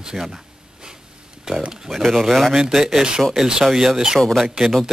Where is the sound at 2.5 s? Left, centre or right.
Centre.